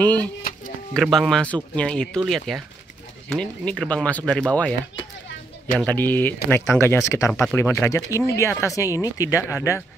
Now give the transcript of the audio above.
Ini gerbang masuknya itu lihat ya. Ini gerbang masuk dari bawah ya. Yang tadi naik tangganya sekitar 45 derajat. Ini di atasnya ini tidak ada.